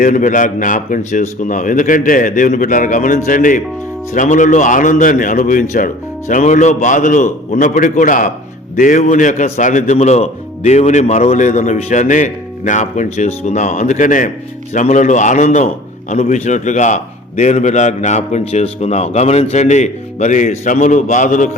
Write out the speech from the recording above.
దేవుని బిడ్డ జ్ఞాపకం చేసుకుందాం. ఎందుకంటే దేవుని బిడ్డ గమనించండి, శ్రమలలో ఆనందాన్ని అనుభవించాడు. శ్రమలలో బాధలు ఉన్నప్పటికీ కూడా దేవుని యొక్క సాన్నిధ్యములో దేవుని మరవలేదన్న విషయాన్ని జ్ఞాపకం చేసుకుందాం. అందుకనే శ్రమలలో ఆనందం అనుభవించినట్లుగా దేవుని బిడ్డ జ్ఞాపకం చేసుకుందాం. గమనించండి, మరి శ్రమలు బాధలు.